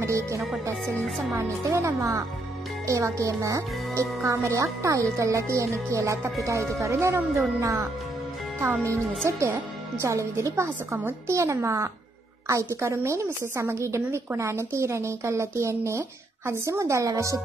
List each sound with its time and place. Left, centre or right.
0.0 s music: right
1.6 s a woman's voice: right
8.5 s speech: right
10.0 s a woman's voice: right